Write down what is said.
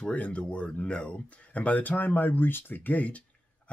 Were in the word no, and by the time I reached the gate, I